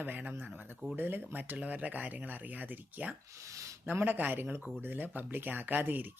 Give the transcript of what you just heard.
വേണം എന്നാണ് പറയുന്നത്. കൂടുതൽ മറ്റുള്ളവരുടെ കാര്യങ്ങൾ അറിയാതിരിക്കുക, നമ്മുടെ കാര്യങ്ങൾ കൂടുതൽ പബ്ലിക് ആക്കാതെ ഇരിക്കുക.